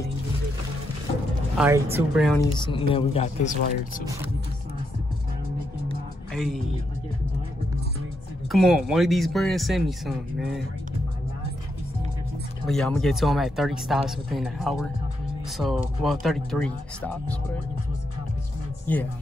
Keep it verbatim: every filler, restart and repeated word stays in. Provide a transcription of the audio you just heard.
I ate two brownies, and then we got this right here too. Hey, come on, one of these brands send me some, man. But yeah, I'm gonna get to them at thirty stops within an hour. So, well, thirty-three stops, but yeah.